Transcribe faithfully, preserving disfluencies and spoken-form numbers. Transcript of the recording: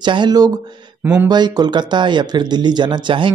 चाहे लोग मुंबई, कोलकाता या फिर दिल्ली जाना चाहेंगे।